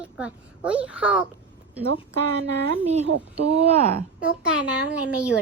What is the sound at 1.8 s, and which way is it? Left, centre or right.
Speech, right.